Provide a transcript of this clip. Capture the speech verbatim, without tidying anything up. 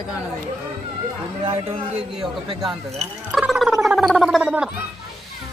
కానది full తాగేటోనికి ఒక పెగ్గ అంతదా?